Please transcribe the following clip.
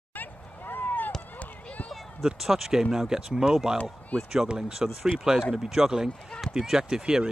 The touch game now gets mobile with juggling, so the three players are going to be juggling. The objective here